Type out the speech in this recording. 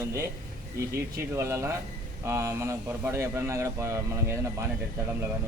ఉంది. ఈ heat sheet వల్ల మనం పొరపాటుగా ఎప్పుడన్నా కూడా మనం ఏదైనా బానెట్ ఎత్తడంలో కానీ.